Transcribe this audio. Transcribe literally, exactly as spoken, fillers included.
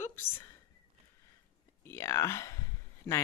Oops. Yeah. Nine.